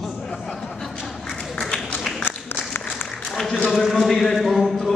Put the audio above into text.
Oggi dovremmo dire contro.